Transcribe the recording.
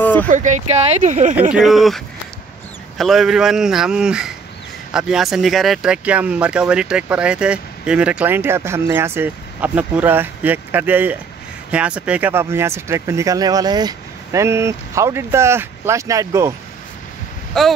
Super great guide. Thank you. Hello everyone, हम अब यहाँ से निकल रहे ट्रैक के, हम मरका वैली ट्रैक पर आए थे। ये मेरा क्लाइंट है, अब हमने यहाँ से अपना पूरा ये कर दिया, यहाँ से पैकअप, अब यहाँ से ट्रैक पर निकलने वाले हैं। Then how did the last night go? Oh,